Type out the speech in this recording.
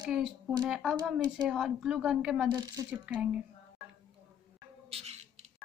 के स्पून है। अब हम इसे hot glue gun के मदद से चिपकाएंगे।